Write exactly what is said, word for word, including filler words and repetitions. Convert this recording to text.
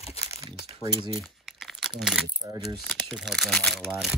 It's crazy. Going to the Chargers should help them out a lot.